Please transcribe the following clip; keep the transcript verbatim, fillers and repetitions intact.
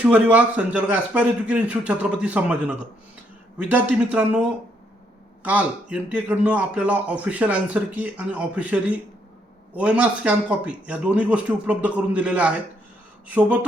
शिवहरी वाघ, संचालक, aspire education institute, Chhatrapati Sambhajinagar. विद्यार्थी मित्रांनो, काल एन टी एकडनं आपल्याला ऑफिशियल ॲन्सर की आणि officially O M R scan copy या दोन्ही गोष्टी उपलब्ध करून दिलेल्या आहेत. सोबत.